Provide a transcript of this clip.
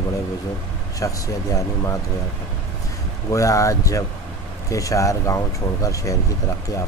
बड़े बुज़ुर्ग शख्सियत यानी मात होया करे। गोया आज जब के शायर गाँव छोड़कर शहर की तरक्की।